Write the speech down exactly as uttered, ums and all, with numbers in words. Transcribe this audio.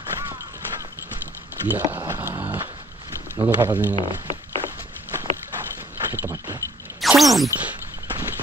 いやー、のどかだね。ちょっと待って。ジャンプ。